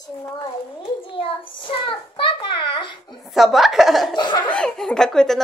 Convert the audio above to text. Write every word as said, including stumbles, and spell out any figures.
Новое видео собака. Собака? Какой-то.